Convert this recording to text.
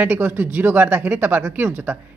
Equals to 0 गर्दाखेरि तपाईँहरूको के हुन्छ त?